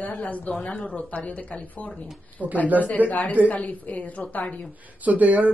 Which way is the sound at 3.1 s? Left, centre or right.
Left.